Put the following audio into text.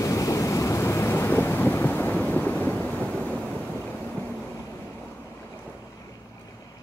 (no speech)